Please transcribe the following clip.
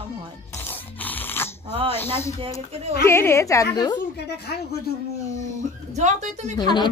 কে রে চান্দু? যতই তুমি।